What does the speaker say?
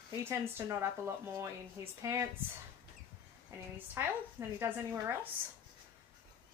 He tends to knot up a lot more in his pants and in his tail than he does anywhere else.